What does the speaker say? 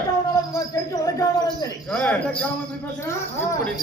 தெற்கு வடக்காவனாலும் சரி. கிளம்பி பேசுறேன். இப்படி.